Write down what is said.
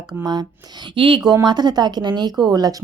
ఈ గోమాతని తాకిన నీకు లక్ష్మీ.